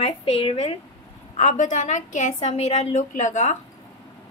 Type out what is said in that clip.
My farewell. आप बताना कैसा मेरा लुक लगा।